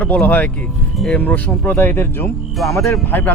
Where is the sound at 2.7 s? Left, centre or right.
Left.